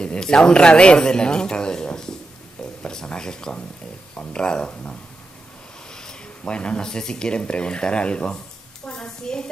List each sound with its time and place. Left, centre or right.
0.0 s speech: centre
5.9 s speech: centre
8.8 s a sound: centre